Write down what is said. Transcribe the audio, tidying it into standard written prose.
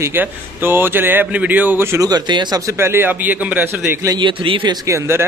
ठीक है, तो चलिए अपनी वीडियो को शुरू करते हैं। सबसे पहले आप ये कंप्रेसर देख लें, ये 3 फेस के अंदर है।